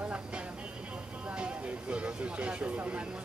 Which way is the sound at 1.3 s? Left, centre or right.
Right.